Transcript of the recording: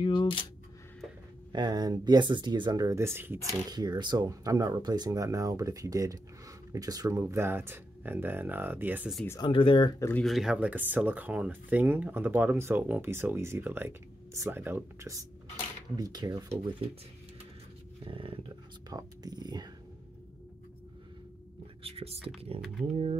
And the SSD is under this heatsink here, so I'm not replacing that now, but if you did, you just remove that, and then the SSD is under there. It'll usually have like a silicone thing on the bottom, so it won't be so easy to like slide out. Just be careful with it. And let's pop the extra stick in here.